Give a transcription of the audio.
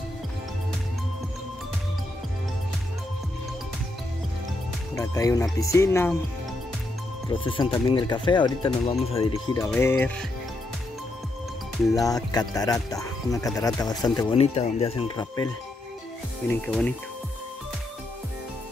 Por acá hay una piscina. Procesan también el café. Ahorita nos vamos a dirigir a ver la catarata. Una catarata bastante bonita donde hacen rapel. Miren qué bonito.